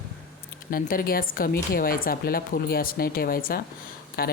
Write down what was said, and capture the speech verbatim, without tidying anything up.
नंतर गॅस कमी ठेवायचा, आपल्याला फुल गॅस नाही ठेवायचा, कारण.